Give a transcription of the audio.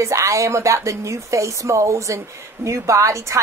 I am about the new face molds and new body type.